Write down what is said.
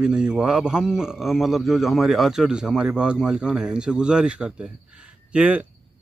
नहीं हुआ। अब हम मतलब जो हमारे आर्चर्ड्स, हमारे बाग मालिकान हैं, इनसे गुजारिश करते हैं कि।